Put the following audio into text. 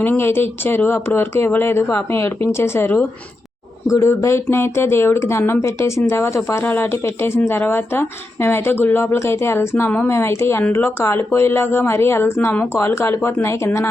Evening అయితే ఇచ్చారు, అప్పటి వరకు ఇవ్వలేదు, పాపం ఏడిపించేశారు. గుడి బయటనైతే దేవుడికి దండం పెట్టేసిన తర్వాత, ఉపారాలాంటి పెట్టేసిన తర్వాత మేమైతే గుడి లోపలికి అయితే వెళ్తున్నాము. మేమైతే ఎండలో కాలిపోయేలాగా మరీ వెళ్తున్నాము, కాలు కాలిపోతున్నాయి కింద.